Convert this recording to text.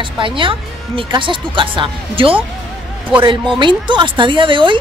España, mi casa es tu casa. Yo, por el momento, hasta día de hoy,